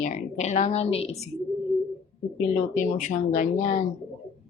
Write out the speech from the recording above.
Yarn. Kailangan ipilutin mo siyang ganyan.